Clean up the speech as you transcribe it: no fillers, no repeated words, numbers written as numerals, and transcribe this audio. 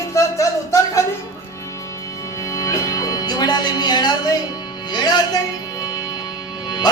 चल उतर खाली. ती म्हणाले, मी येणार नाही, येणार नाही.